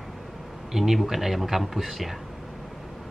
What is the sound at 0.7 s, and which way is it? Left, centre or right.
A man's voice, centre.